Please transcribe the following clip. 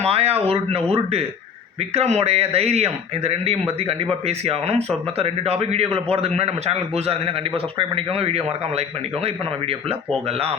மாயா உருட்டின உருட்டு, விக்ரமோடைய தைரியம், இந்த ரெண்டையும் பற்றி கண்டிப்பாக பேசி ஆகணும். ஸோ மொத்தம் ரெண்டு டாபிக். வீடியோக்குள்ளே போகிறதுக்கு முன்னாடி நம்ம சேனலுக்கு புதுசாக இருந்தீங்கன்னா கண்டிப்பாக சப்ஸ்கிரைப் பண்ணிக்கோங்க, வீடியோ மறக்காம லைக் பண்ணிக்கோங்க. இப்போ நம்ம வீடியோக்குள்ளே போகலாம்.